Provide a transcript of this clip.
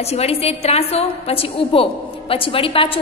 પછી વળી સેજ ત્રાંસો, પછી ઊભો, પછી વળી પાછો.